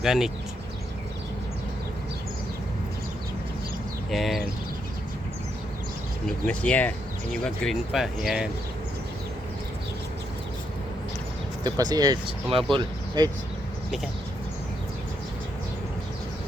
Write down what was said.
Organic. Yan. Sunog na siya. Yung iba green pa. Yan. Ito pa si Ertz. Humabol. Ertz. Nika.